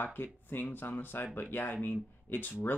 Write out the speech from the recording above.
Pocket things on the side, but yeah, I mean, it's really